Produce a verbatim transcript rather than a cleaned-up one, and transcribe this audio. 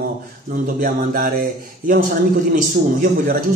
Non dobbiamo andare, io non sono amico di nessuno, io voglio raggiungere.